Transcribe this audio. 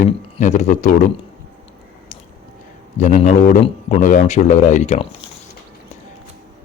നേതൃത്വത്തോടും ജനങ്ങളോടും ഗുണകാംക്ഷയുള്ളവരായിരിക്കണം.